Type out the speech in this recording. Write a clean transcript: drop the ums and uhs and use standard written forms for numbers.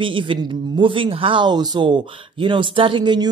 Even moving house or, starting a new